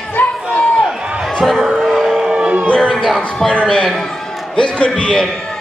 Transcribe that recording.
Trevor wearing down Spider-Man. This could be it.